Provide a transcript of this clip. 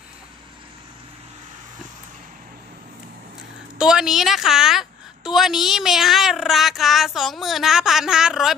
ตัวนี้นะคะ ตัวนี้เมย์ให้ราคา 25,500